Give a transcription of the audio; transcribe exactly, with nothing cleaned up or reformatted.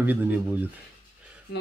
Видно не будет.